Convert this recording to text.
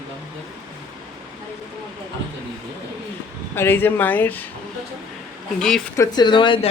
আর এই যে মায়ের গিফট হচ্ছে তোমার।